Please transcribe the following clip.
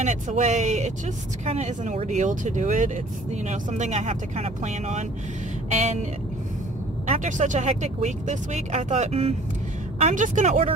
Minutes away. It just kind of is an ordeal to do it. It's, you know, something I have to kind of plan on. And after such a hectic week this week, I thought, I'm just going to order